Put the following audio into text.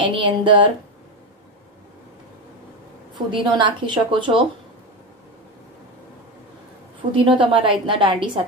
એની અંદર ફુદીનો નાખી શકો છો. ફુદીનો તમારા રીતના દાંડી સાથે.